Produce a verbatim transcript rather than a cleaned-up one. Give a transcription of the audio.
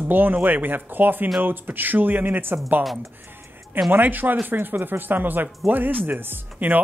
Blown away. We have coffee notes, patchouli. I mean, it's a bomb. And when I tried this fragrance for the first time, I was like, what is this? You know,